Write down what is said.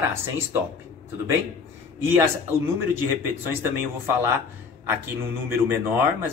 Sem stop, tudo bem? E o número de repetições também eu vou falar aqui num número menor, mas